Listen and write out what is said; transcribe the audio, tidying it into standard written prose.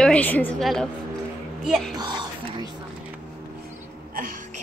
Raisins fell off. Yep. Oh, very funny. Okay.